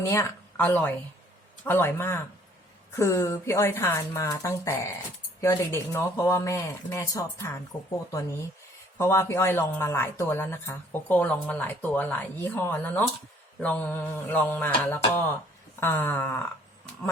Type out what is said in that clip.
เนี้ยอร่อย อร่อยมาก คือพี่อ้อยทานมาตั้งแต่พี่อ้อยเด็กๆเนาะเพราะว่าแม่ชอบทานโกโก้ตัวนี้ เพราะว่าพี่อ้อยลองมาหลายตัวแล้วนะคะ โกโก้ลองมาหลายตัวหลายยี่ห้อแล้วเนาะลองมาแล้วก็